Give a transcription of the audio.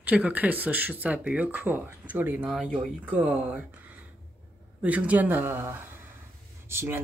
这个 case 是在北约克，这里呢有一个卫生间的洗面。